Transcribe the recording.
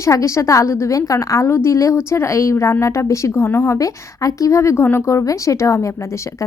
শাকের সাথে আলু দেবেন, কারণ আলু দিলে হচ্ছে এই রান্নাটা বেশি ঘন হবে। আর কিভাবে ঘন করবেন সেটাও আমি আপনাদের